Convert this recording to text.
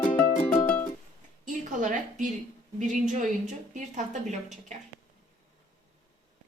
İlk olarak birinci oyuncu bir tahta blok çeker.